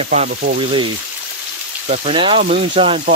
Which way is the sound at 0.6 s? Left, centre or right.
Centre.